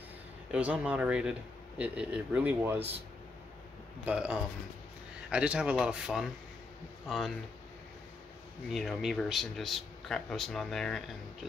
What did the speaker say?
It was unmoderated. It really was. But I did have a lot of fun on, you know, Miiverse and just crap posting on there and